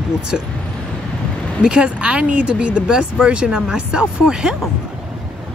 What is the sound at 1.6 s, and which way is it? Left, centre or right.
Speech, right.